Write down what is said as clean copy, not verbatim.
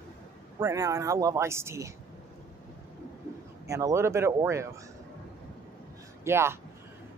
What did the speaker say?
Right now, and I love iced tea. And a little bit of Oreo. Yeah.